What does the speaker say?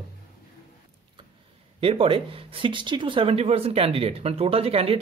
এরপরে 60 to 70% candidate, মানে total যে ক্যান্ডিডেট।